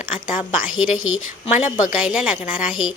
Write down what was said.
आता बाहेरही मला बघायला लागणार आहे.